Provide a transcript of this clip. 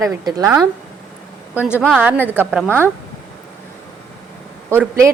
விட்டுக்கலாம். கொஞ்சமாக ஆறுனதுக்கப்புறமா ஒரு பிளேட்.